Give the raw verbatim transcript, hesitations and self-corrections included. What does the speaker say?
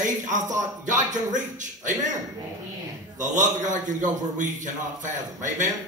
I thought God can reach. Amen. Amen. The love of God can go where we cannot fathom. Amen.